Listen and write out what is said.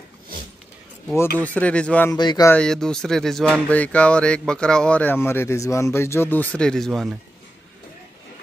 वो दूसरे रिजवान भाई का है, ये दूसरे रिजवान भाई का, और एक बकरा और है हमारे रिजवान भाई जो दूसरे रिजवान है।